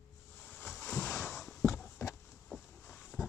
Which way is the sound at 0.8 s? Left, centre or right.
Centre.